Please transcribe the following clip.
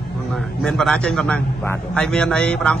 មានបណ្ណាចេញប៉ុណ្ណឹង បាទ ហើយមានអីផ្ដាំ។